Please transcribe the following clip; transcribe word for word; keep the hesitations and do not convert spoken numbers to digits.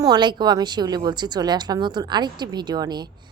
আলাইকুম, আমি শিউলি বলছি, চলে আসলাম নতুন আরেকটি ভিডিও নিয়ে।